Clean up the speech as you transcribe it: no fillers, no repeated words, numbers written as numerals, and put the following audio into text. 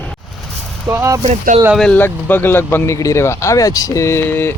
તો આપણે તલ હવે લગભગ લગભગ નીકળી રહેવા આવ્યા છે.